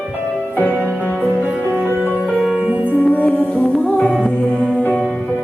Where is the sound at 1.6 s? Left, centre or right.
Right.